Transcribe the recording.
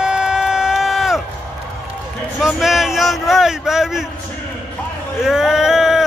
My man Young Ray, baby. Yeah.